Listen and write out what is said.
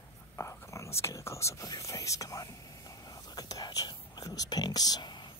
Oh, come on, let's get a close-up of your face. Come on. Oh, look at that. Look at those pinks.